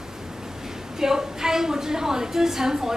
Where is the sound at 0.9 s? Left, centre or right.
Centre.